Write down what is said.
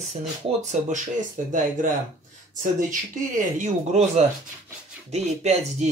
Единственный ход cb6, тогда играем cd4 и угроза de5 здесь.